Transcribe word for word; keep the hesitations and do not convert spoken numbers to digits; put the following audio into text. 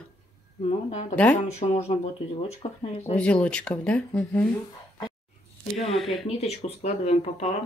Ну да, так да? Там еще можно будет узелочков навязать. Узелочков, да? Угу. Ну. Берем опять ниточку, складываем пополам.